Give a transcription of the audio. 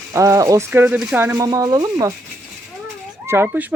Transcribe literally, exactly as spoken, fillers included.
Aa, Oscar'a da bir tane mama alalım mı? Çarpışma.